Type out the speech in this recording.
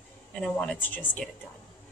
And I wanted to just get it done.